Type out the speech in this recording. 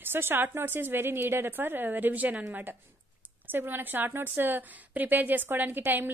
So short notes is very needed for revision అనమాట. So ఇప్పుడు మనకు short notes prepare చేసుకోవడానికి టైం.